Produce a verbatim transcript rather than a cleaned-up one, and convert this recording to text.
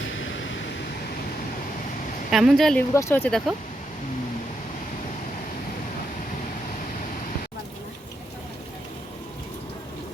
এমন জায়গায় লেবু গাছটা হয়েছে দেখো।